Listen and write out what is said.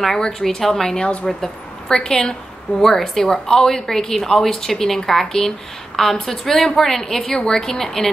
When I worked retail, my nails were the freaking worst. They were always breaking, always chipping and cracking. So it's really important if you're working in a